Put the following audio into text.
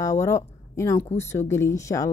Waro inaan kuu soo geliyo, insha Allah.